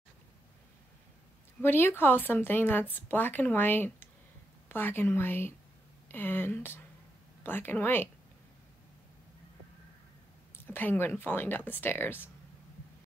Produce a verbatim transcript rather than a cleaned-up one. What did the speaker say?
What do you call something that's black and white, black and white, and black and white? A penguin falling down the stairs.